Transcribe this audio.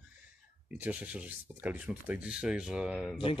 I cieszę się, że się spotkaliśmy tutaj dzisiaj, że Dzięki.